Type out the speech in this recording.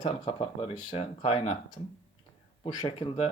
Metal kapakları ise kaynattım. Bu şekilde.